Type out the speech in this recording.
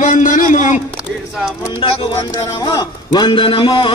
వందనము, బిర్సా ముండకు వందనము, వందనమో.